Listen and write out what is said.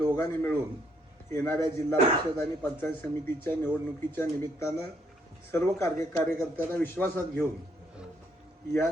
दोघांनी मिळून येणाऱ्या जिल्हा परिषद आणि पंचायत समितीच्या निवडणुकीच्या निमित्तानं सर्व कार्यकर्त्यांना विश्वासात घेऊन या.